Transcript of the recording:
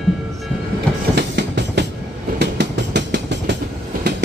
(no speech)